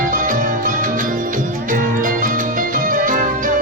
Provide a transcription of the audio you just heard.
(no speech)